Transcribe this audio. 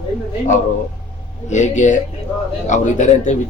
ಅವರು ಹೇಗೆ ಅವರಿದ್ದಾರೆ ಅಂತ.